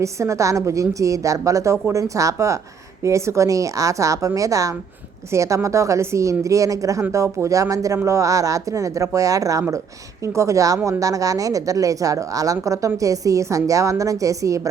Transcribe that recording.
హవిస్సును తాను భుజించి దర్భలతో కూడిన చాప వేసుకొని ఆ చాప మీద సీతమ్మతో కలిసి ఇంద్రియ నిగ్రహంతో పూజామందిరంలో ఆ రాత్రి నిద్రపోయాడు రాముడు. ఇంకొక జాము ఉందనగానే నిద్రలేచాడు. అలంకృతం చేసి సంధ్యావందనం చేసి.